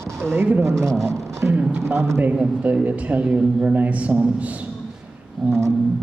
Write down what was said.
Believe it or not, Mum being of the Italian Renaissance,